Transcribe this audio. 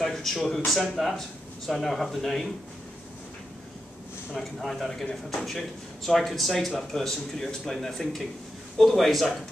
I could show who'd sent that, so I now have the name. And I can hide that again if I touch it. So I could say to that person, could you explain their thinking? Other ways I could